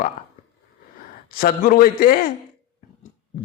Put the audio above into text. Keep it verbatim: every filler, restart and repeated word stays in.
సద్గురువు అయితే.